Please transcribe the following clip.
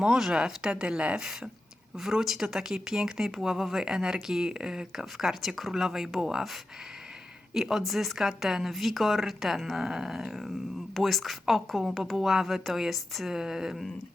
Może wtedy lew wróci do takiej pięknej buławowej energii w karcie Królowej Buław i odzyska ten wigor, ten błysk w oku, bo buławy to jest